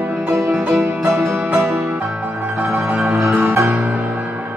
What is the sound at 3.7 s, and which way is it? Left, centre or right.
Music, right.